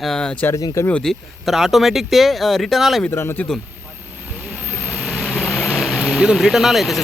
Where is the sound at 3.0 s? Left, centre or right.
Left.